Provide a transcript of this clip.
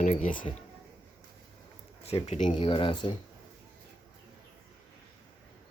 গেছে, সেফটি ট্যাঙ্কি করা আছে।